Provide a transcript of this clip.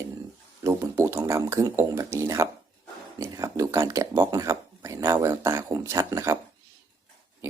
เป็นรูปหลวงปู่ทองดำครึ่งองค์แบบนี้นะครับ นี่นะครับดูการแกะบล็อกนะครับใบหน้าแววตาคมชัดนะครับ มี